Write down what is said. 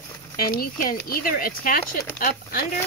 And you can either attach it up under